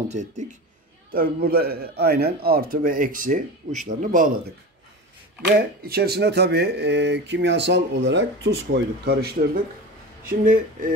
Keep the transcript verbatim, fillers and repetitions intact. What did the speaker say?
Ettik. Tabii burada aynen artı ve eksi uçlarını bağladık. Ve içerisine tabii e, kimyasal olarak tuz koyduk, karıştırdık. Şimdi e,